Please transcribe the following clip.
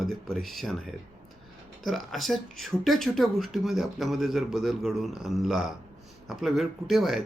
परेशान आहेत. तर अशा छोट्या छोट्या गोष्टीमध्ये आपल्यामध्ये जर बदल घडवून आणला, आपला वेळ कुठे वाया.